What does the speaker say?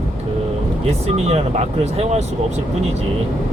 그 예스민이라는 마크를 사용할 수가 없을 뿐이지.